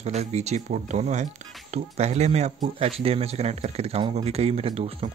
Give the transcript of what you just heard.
Well as VGA port दोनों है। तो पहले मैं आपको HDMI से कनेक्ट करके दिखाऊंगा, क्योंकि कई मेरे दोस्तों।